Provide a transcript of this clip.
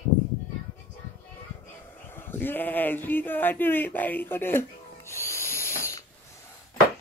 Yes, you gotta do it, mate. You gotta.